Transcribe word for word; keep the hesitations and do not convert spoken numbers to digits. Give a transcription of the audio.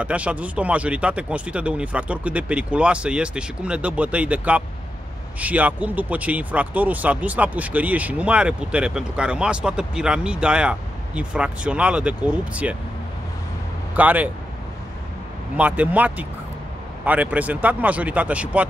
Și ați văzut o majoritate construită de un infractor cât de periculoasă este și cum ne dă bătăi de cap. Și acum, după ce infractorul s-a dus la pușcărie și nu mai are putere, pentru că a rămas toată piramida aia infracțională de corupție, care matematic a reprezentat majoritatea și poate